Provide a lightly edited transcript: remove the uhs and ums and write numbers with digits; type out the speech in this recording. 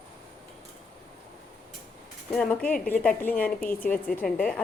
ഇനി നമുക്ക് ഇഡ്ഡലി തട്ടിൽ ഞാൻ പീച്ചി വെച്ചിട്ടുണ്ട്.